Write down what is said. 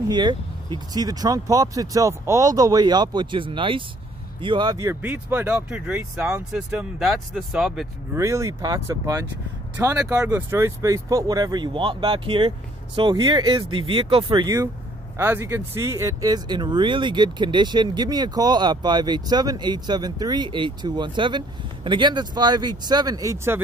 Here, you can see the trunk pops itself all the way up, which is nice. You have your Beats by Dr. Dre sound system. That's the sub. It really packs a punch. Ton of cargo storage space. Put whatever you want back here. So here is the vehicle for you. As you can see, it is in really good condition. Give me a call at 587-873-8217. And again, that's 587-873.